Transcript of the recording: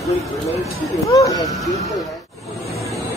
Please remain seated and keep your hands.